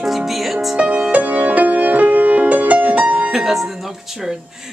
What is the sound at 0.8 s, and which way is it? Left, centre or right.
Music, right.